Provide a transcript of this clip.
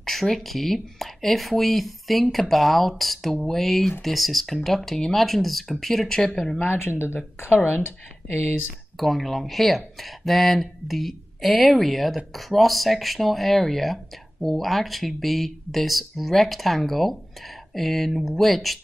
tricky. If we think about the way this is conducting, imagine this is a computer chip and imagine that the current is going along here. Then the area, the cross-sectional area, will actually be this rectangle in which